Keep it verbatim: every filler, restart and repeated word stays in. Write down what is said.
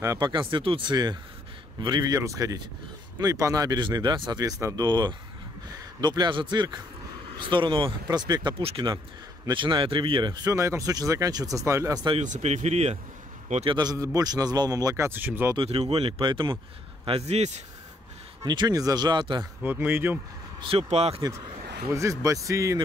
По Конституции в Ривьеру сходить. Ну и по набережной, да, соответственно, до, до пляжа Цирк, в сторону проспекта Пушкина, начиная от Ривьеры. Все, на этом Сочи заканчивается, остается периферия. Вот я даже больше назвал вам локацию, чем Золотой треугольник, поэтому... А здесь ничего не зажато. Вот мы идем, все пахнет. Вот здесь бассейны.